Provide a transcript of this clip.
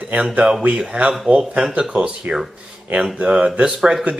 And we have all pentacles here. And this spread could